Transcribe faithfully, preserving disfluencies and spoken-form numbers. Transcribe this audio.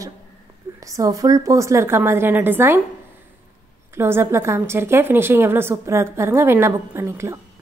So full போஸ்டில் இருக்க மாதிரியான design க்ளோஸ்அப்பில் காமிச்சிருக்கேன். ஃபினிஷிங் எவ்வளோ சூப்பராக இருக்குது பாருங்கள். வேணா புக் பண்ணிக்கலாம்.